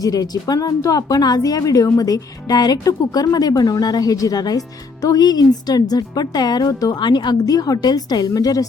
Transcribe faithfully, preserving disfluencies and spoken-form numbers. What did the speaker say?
जिऱ्याची. परंतु आपण आज या व्हिडिओमध्ये डायरेक्ट कुकरमध्ये बनवणार आहे जिरा राईस. तोही इन्स्टंट, झटपट तयार होतो आणि अगदी हॉटेल स्टाईल म्हणजे.